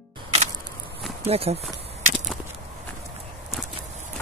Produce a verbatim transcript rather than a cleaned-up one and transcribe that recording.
Na komm.